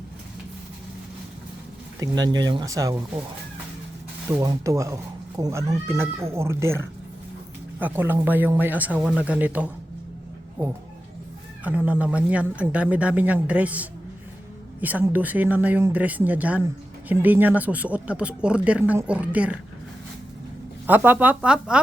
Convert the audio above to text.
Tingnan nyo yung asawa ko. Tuwang-tuwa oh. Kung anong pinag-o-order. Ako lang ba yung may asawa na ganito? Oh. Ano na naman yan? Ang dami-dami niyang dress. Isang dosena na yung dress niya dyan. Hindi niya nasusuot tapos order ng order. Up, up, up, up, up.